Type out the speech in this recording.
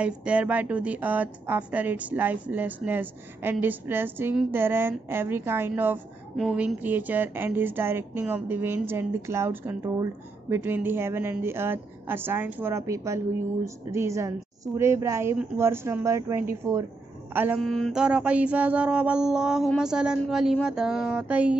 Thereby to the earth after its lifelessness, and dispersing therein every kind of moving creature, and his directing of the winds and the clouds controlled between the heaven and the earth are signs for a people who use reason. Surah Ibrahim, verse number 24. Alam tara kayfa daraballahu masalan kalimatan.